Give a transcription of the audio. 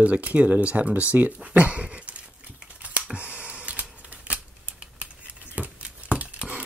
As a kid, I just happened to see it.